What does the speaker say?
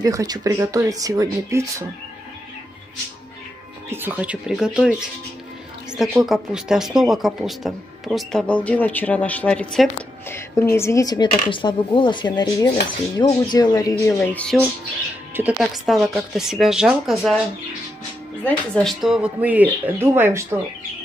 Я хочу приготовить сегодня пиццу. Пиццу хочу приготовить с такой капустой. Основа капуста. Просто обалдела. Вчера нашла рецепт. Вы мне извините, у меня такой слабый голос. Я наревелась, и йогу делала, ревела, и все. Что-то так стало как-то себя жалко за... Знаете, за что? Вот мы думаем, что...